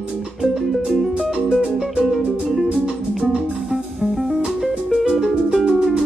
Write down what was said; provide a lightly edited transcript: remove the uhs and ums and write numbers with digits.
(no speech)